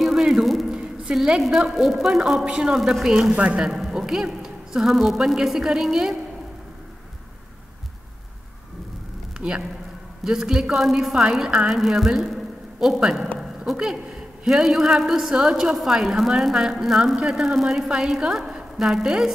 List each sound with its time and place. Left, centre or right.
0.0 s a sound: centre
1.7 s a man's voice: centre
9.4 s a man's voice: right
10.2 s a man's voice: centre
11.8 s a man's voice: centre